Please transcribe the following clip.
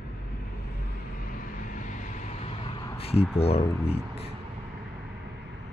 People are weak.